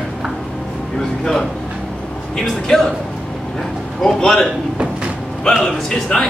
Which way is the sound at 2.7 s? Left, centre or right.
Centre.